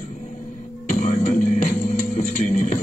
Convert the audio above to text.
I met him 15 years.